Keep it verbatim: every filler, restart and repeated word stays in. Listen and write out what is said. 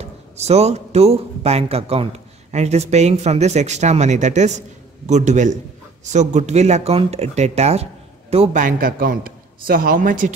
So to bank account, and it is paying from this extra money, that is goodwill. So goodwill account debtor to bank account. So how much it